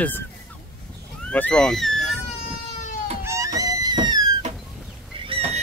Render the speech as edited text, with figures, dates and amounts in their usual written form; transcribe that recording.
What's wrong?